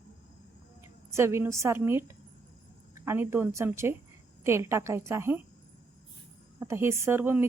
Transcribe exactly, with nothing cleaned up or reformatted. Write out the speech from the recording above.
चवीनुसार मीठ आणि दोन चमचे तेल टाकायचं आहे. आता हे सर्व मिक्स.